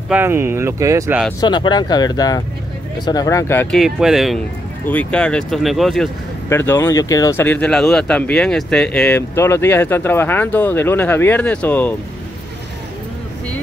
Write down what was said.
Pan, lo que es la zona franca, ¿verdad? La zona franca, aquí pueden ubicar estos negocios. Perdón, yo quiero salir de la duda también. ¿Todos los días están trabajando de lunes a viernes o...? Sí.